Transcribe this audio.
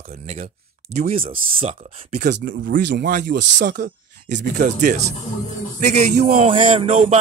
Nigga. You is a sucker. Because the reason why you a sucker is because this. Nigga, you won't have nobody.